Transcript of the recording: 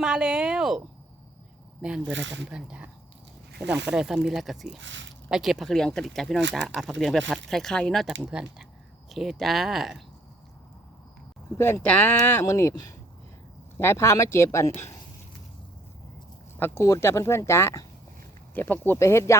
มาแล้ว แม่นเบิดแล้วจ้ะเพื่อนจ้า แม่ดำก็ได้ซ้ำนี้แล้วก็สิไปเก็บผักเหลียงกันอีกจ้ะพี่น้องจ้าเอาผักเหลียงไปผัดไข่ๆเนาะจ้ะเพื่อนจ้าโอเคจ้า เพื่อนจ้ามื้อนี้ ยายพามาเก็บอัน ผักกูดจ้ะเพื่อนๆจ้า เก็บผักกูดไปเฮ็ดยำ